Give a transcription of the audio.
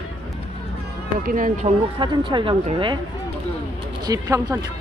여기는 전국 사진 촬영 대회 지평선.